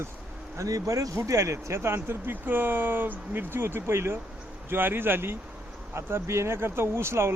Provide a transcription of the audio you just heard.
आणि बरेच फुटे आलेत. ह्यात आंतरपीक मिरची होती पहिलं, ज्वारी झाली, आता बियाण्याकरता ऊस लावला.